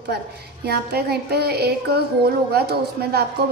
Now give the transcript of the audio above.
पर यहाँ पे कहीं पे एक होल होगा तो उसमें तो आपको।